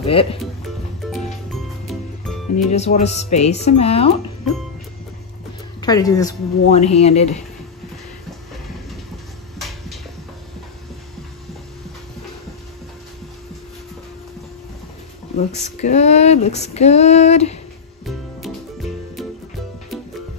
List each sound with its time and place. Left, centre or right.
0.0 s speech: centre
2.7 s speech: centre
5.8 s speech: centre
9.6 s a sound: centre
15.3 s speech: centre